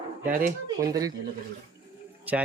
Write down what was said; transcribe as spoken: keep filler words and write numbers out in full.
द्या रे कोणतरी चाय.